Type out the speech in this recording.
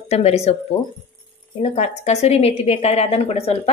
ಕೊತ್ತಂಬರಿ ಸೊಪ್ಪು, ಇನ್ನು ಕಸೂರಿ ಮೇಥಿ ಬೇಕಾದರೆ ಅದನ್ನು ಕೂಡ ಸ್ವಲ್ಪ.